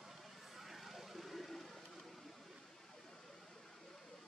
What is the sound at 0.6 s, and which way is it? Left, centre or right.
Vehicle, centre.